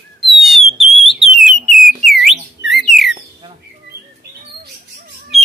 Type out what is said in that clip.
Biar nanti.